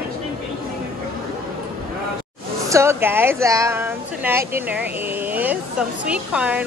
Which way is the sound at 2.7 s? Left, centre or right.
Centre.